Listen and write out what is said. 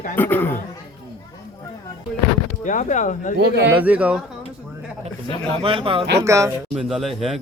नजीक आओ. ओके. जाल्यार हें.